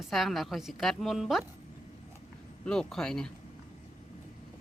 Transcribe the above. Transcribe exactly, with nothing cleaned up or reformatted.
สร้างแล้วข่อยสิกัดมนเบิด ลูกข่อยเนี่ย